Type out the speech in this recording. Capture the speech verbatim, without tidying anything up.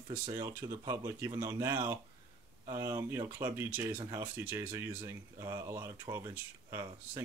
For sale to the public, even though now, um, you know, club D Js and house D Js are using uh, a lot of twelve inch uh, singles.